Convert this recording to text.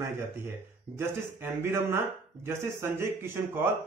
बनाई जाती है? Justice NV Ramana, justice Sanjay Kishan Kaul,